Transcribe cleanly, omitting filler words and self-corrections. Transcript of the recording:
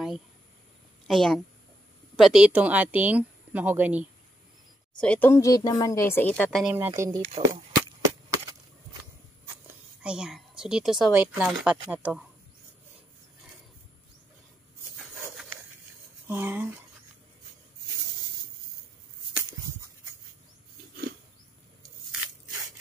Ayan. Pati itong ating mahogany. So, itong jade naman guys, ay itatanim natin dito. Ayan. So, dito sa white na pot na to. Ayan.